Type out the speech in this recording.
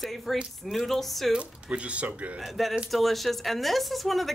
Savory noodle soup. Which is so good. That is delicious. And this is one of the